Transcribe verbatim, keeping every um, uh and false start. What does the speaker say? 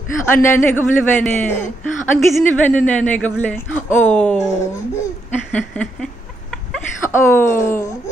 और नए नए कपड़े पहने, और किसने पहने नए नए कपड़े? ओ ओ।